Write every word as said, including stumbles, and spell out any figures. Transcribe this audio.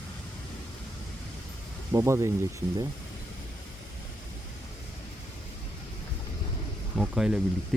Baba da inecek şimdi. Moka ile birlikte.